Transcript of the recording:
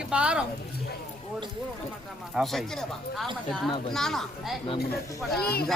பாரம் ஒரு ஊர் விட மாட்டாமா. செத்துடவா? நானா?